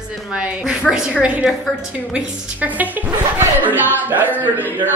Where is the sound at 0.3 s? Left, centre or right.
Centre.